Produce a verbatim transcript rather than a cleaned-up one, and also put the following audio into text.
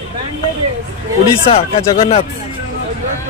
उड़ीसा का जगन्नाथ।